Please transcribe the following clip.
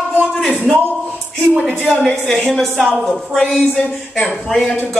I'm going through this. No, he went to jail and they said him and Silas were praising and praying to God.